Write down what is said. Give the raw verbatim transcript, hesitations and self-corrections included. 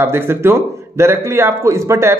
आप देख सकते हो डायरेक्टली आपको इस पर टैप।